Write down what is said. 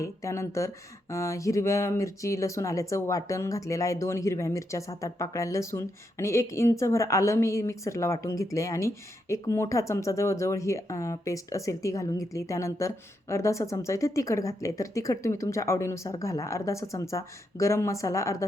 त्यानंतर हिरव्या मिरची, लसूण आल्याचं वाटण घातलेलं आहे. 2 हिरव्या मिरच्या, 7-8 पाकळ्या लसूण आणि 1 इंचभर आलं मी मिक्सरला वाटून घेतले आणि एक मोठा चमचा जवळजवळ ही पेस्ट असेल ती घालून घेतली. त्यानंतर अर्धासा चमचा इथे तिखट घातले, तर तिखट तुम्ही तुमच्या आवडीनुसार घाला. अर्धासा चमचा गरम मसाला, अर्धा.